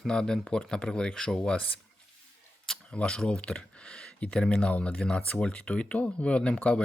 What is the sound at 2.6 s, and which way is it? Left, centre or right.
Camera, centre.